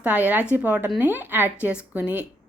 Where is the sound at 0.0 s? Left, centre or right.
Centre.